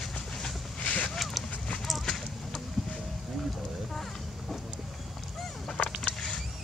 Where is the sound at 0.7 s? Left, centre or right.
Left.